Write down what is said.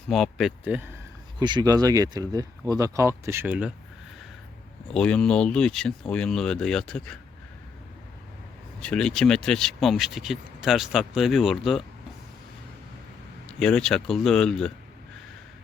Muhabbetti. Kuşu gaza getirdi. O da kalktı şöyle. Oyunlu olduğu için, oyunlu ve de yatık. Şöyle 2 metre çıkmamıştı ki ters taklaya bir vurdu. Yere çakıldı, öldü.